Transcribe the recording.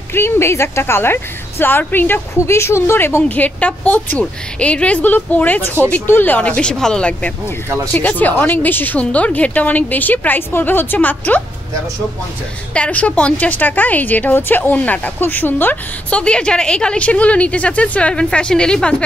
Cream base একটা colour, flower প্রিন্টটা খুবই সুন্দর এবং ঘেরটা প্রচুর। এই ড্রেসগুলো পরে ছবি তুললে অনেক বেশি ভালো লাগবে, ঠিক আছে, অনেক বেশি সুন্দর, ঘেরটা অনেক বেশি। প্রাইস পড়বে হচ্ছে মাত্র 1350 টাকা। এই যে এটা হচ্ছে ওড়নাটা, খুব সুন্দর। সো ভিউয়ার, যারা এই কালেকশনগুলো নিতে চাচ্ছেন চলে আসবেন ফ্যাশন ডেলি 5।